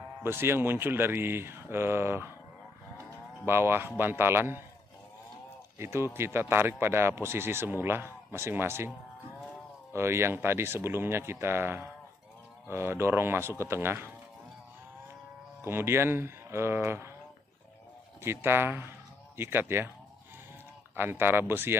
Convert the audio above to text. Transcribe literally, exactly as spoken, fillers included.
Besi yang muncul dari eh, bawah bantalan itu kita tarik pada posisi semula masing-masing, eh, yang tadi sebelumnya kita eh, dorong masuk ke tengah. Kemudian eh, kita ikat ya antara besi.